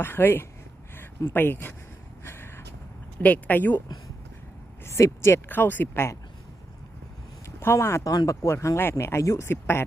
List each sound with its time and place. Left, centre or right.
0.0 s speech: left
2.2 s a sound: left
3.2 s speech: centre
4.8 s speech: left
7.4 s speech: left